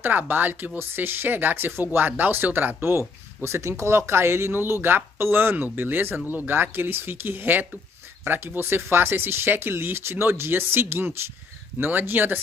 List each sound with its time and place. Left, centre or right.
0.3 s speech: right